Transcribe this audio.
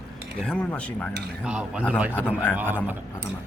예, 해물 맛이 많이 나네. 해물. 아, 완전 맛있어 바다 맛, 예, 바다 맛, 바다 맛.